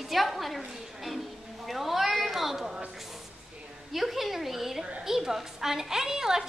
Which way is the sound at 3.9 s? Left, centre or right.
Centre.